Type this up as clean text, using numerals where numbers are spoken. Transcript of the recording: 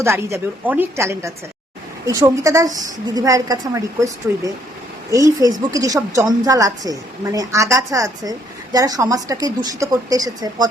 দাঁড়িয়ে যাবে, ওর অনেক ট্যালেন্ট আছে। এই সঙ্গীতা দাস দিদিভাইয়ের কাছে আমার রিকোয়েস্ট রইবে, এই ফেসবুকে যেসব জঞ্জাল আছে, মানে আগাছা আছে, যারা সমাজটাকে দূষিত করতে এসেছে,